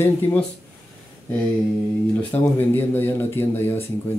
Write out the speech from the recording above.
Céntimos, y lo estamos vendiendo ya en la tienda ya a 50.